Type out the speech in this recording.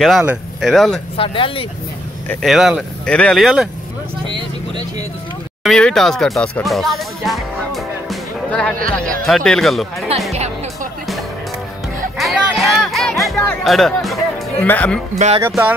केह्ड़ा हल? एह्दे हल? साढ़े आह्ली। एह्दा हल? एह्दे आह्ली हल? 6 असीं पूरे, 6 तुसीं पूरे। भी टास कर, टास कर, टास। चल, हेड टेल कर लो। हेड। मैं कप्तान।